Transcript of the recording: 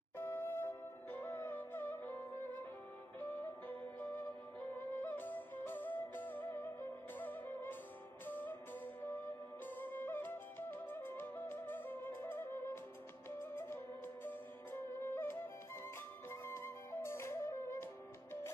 (no speech)